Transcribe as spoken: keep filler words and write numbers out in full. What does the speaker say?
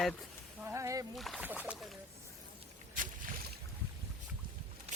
आहेत.